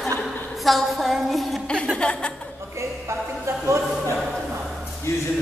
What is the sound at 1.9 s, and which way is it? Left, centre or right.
Chuckle, centre.